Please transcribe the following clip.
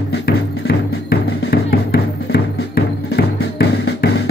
(no speech)